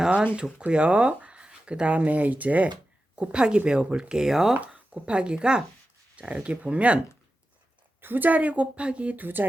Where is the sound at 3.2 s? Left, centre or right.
Right.